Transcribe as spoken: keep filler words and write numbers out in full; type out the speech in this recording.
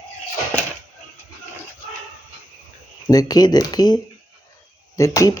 দেখি দেখি দেখি।